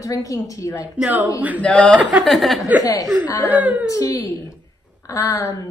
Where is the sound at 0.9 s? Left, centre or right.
Centre.